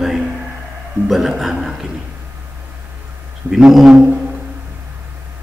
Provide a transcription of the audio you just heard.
Balaana kini. So, Ginoo.